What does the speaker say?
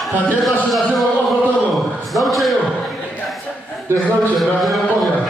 Ta dieta sie nazywŏ ôbrotowŏ. Znŏcie jã? Niy znŏcie, bo jŏ wōm powiym.